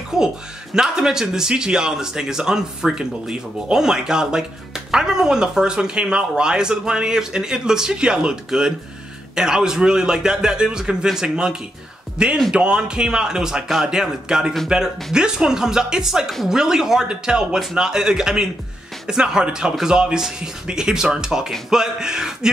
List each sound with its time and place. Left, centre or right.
0.1 s speech: centre